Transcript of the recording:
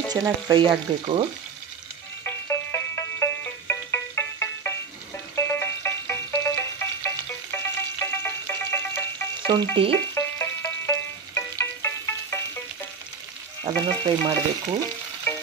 ಚೆನ್ನಾಗಿ ಫ್ರೈ ಆಗಬೇಕು. ಶುಂಠಿ ಅದನ್ನು ಫ್ರೈ ಮಾಡಬೇಕು.